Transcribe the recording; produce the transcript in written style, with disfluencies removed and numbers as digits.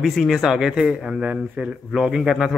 अभी सीनियर्स आ गए थे एंड then फिर व्लॉगिंग करना थोड़ा।